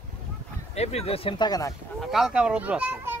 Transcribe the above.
Every same থাকে না, কালকে আবার রৌদ্র আছে।